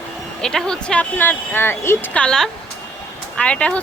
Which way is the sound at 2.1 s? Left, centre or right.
Centre.